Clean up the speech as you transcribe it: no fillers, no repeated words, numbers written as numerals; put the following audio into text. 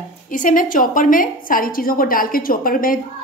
इसे मैं चॉपर में सारी चीज़ों को डाल के चॉपर में।